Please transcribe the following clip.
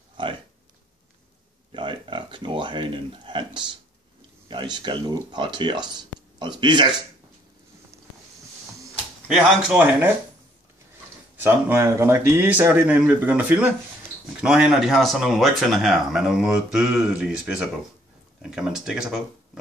Hej. Jeg er knurhanen Hans. Jeg skal nu parteres og spises. Vi har en knurhane. Så nu har jeg godt nok lige savet ind, inden vi begynder at filme. Men knurhaner, de har sådan nogle rygfinner her med nogle modbydelige spidser på. Den kan man stikke sig på.